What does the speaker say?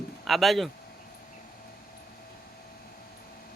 આ બાજુ.